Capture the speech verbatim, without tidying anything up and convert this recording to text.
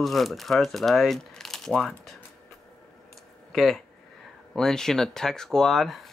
Those are the cards that I want. Okay, Lenshina Tech Squad.